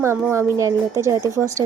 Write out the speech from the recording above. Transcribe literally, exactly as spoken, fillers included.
मामा मामीने आणलं होतं जेव्हा ते फर्स्ट.